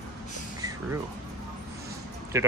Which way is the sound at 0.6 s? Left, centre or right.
Centre.